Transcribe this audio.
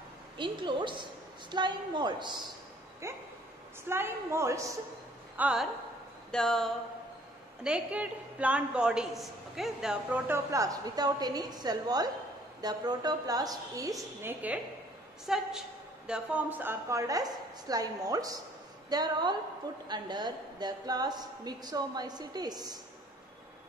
Includes slime molds. Okay. Slime molds are the naked plant bodies. Okay, the protoplast without any cell wall, the protoplast is naked. Such the forms are called as slime molds. They are all put under the class Myxomycetes.